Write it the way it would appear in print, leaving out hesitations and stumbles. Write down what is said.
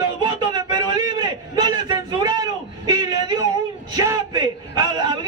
Los votos de Perú Libre no le censuraron y le dio un chape a